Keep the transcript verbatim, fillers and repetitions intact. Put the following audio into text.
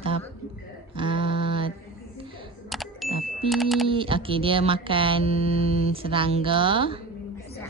Tapi, uh, tapi okey, dia makan serangga.